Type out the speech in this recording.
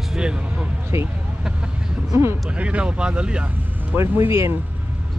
Bien, a lo mejor. Sí. Pues aquí estamos pagando el día. Pues muy bien.